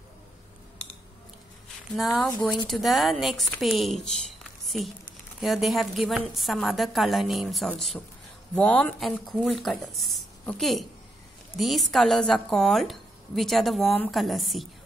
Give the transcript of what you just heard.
Now going to the next page. See, here they have given some other color names also. Warm and cool colors. Okay. These colors are called, which are the warm colors? See,